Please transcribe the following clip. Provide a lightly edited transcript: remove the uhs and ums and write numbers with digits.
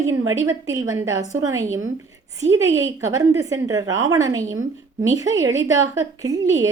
வடிவத்தில் வந்த அசுரனையும் சீதையை கவர்ந்து சென்ற ராவணனையும் மிக எளிதாக கிள்ளி.